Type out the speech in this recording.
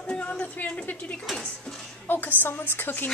Turn it on to 350 degrees. Oh, because someone's cooking.